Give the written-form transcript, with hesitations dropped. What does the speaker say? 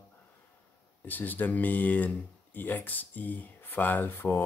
This is the main exe file for